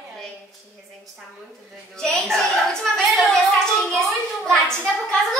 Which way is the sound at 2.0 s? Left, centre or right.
Centre.